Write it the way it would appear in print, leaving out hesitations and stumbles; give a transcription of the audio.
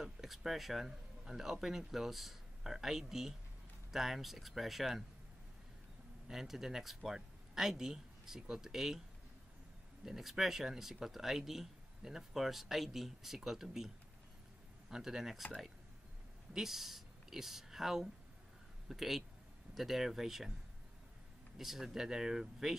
Of expression on the open and close are ID times expression. And to the next part, ID is equal to A, then expression is equal to ID, then of course ID is equal to B. On to the next slide. This is how we create the derivation. This is the derivation.